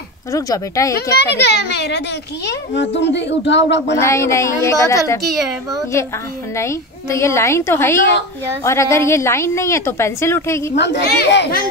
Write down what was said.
रुक जाओ बेटा, एक एक का गया मेरा देखिए। हाँ, तुम उठा उठा बना। नहीं नहीं, ये गलत है। ये नहीं तो ये लाइन तो है ही है, और अगर ये लाइन नहीं है तो पेंसिल उठेगी। मैम देखिए।